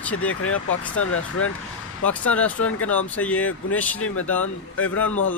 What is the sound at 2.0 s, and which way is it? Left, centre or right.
Speech, centre.